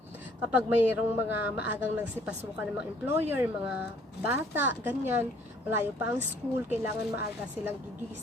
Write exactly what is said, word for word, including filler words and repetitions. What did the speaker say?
Kapag mayroong mga maagang nagsipasukan ng mga employer, mga bata, ganyan, malayo pa ang school, kailangan maaga silang gigising.